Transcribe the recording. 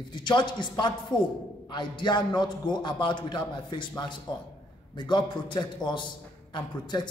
If the church is packed full, I dare not go about without my face mask on. May God protect us and protect.